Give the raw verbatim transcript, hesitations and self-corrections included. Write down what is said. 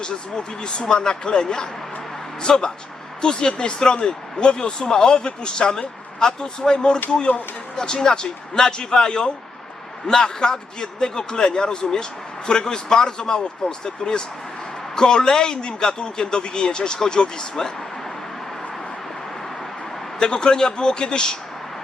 Że złowili suma na klenia? Zobacz, tu z jednej strony łowią suma, o, wypuszczamy, a tu, słuchaj, mordują, znaczy inaczej, nadziewają na hak biednego klenia, rozumiesz, którego jest bardzo mało w Polsce, który jest kolejnym gatunkiem do wyginięcia, jeśli chodzi o Wisłę. Tego klenia było kiedyś.